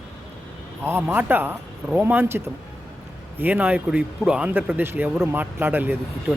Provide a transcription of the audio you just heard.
ఆ మాట రోమాంచితం. ఏ నాయకుడు ఇప్పుడు ఆంధ్రప్రదేశ్లో ఎవరు మాట్లాడలేదు. ఇటువంటి.